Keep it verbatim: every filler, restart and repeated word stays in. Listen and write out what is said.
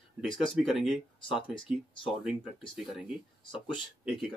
Discuss भी करेंगे, साथ में इसकी सॉल्विंग प्रैक्टिस भी करेंगे, सब कुछ एक ही।